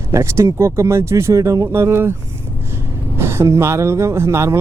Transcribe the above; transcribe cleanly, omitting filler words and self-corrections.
Next ఇంకొక మంచి విషయం ఏంటనుకుంటున్నారు, నార్మల్గా.